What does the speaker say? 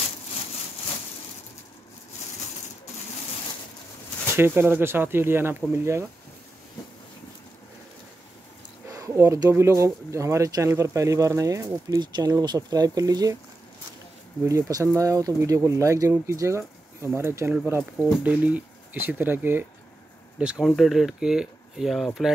6 colour के साथ ये डिज़ाइन आपको मिल जाएगा। और जो भी लोग हमारे चैनल पर पहली बार नए हैं वो प्लीज़ चैनल को सब्सक्राइब कर लीजिए। वीडियो पसंद आया हो तो वीडियो को लाइक ज़रूर कीजिएगा। हमारे चैनल पर आपको डेली इसी तरह के डिस्काउंटेड रेट के या फ्लैट।